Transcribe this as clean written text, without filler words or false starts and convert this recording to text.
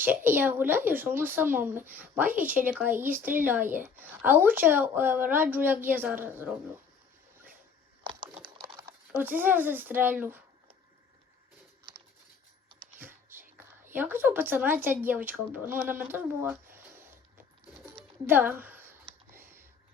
Ще я гуляю, що воно само бачить челіка і стріляє. А лучше раджу, як я зараз зроблю. Оце я застрельнув. Як цього пацана ця дівчинка вбила? Ну, вона мене теж була. Да.